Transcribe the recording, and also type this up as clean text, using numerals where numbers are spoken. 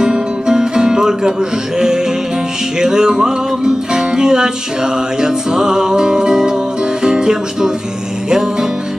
Только б женщины вам не отчаяться тем, что верят.